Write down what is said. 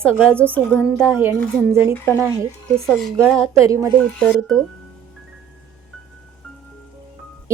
सगळा जो सुगंध आहे आणि झणझणीतपणा आहे तो सगळा तरीमध्ये उतरतो.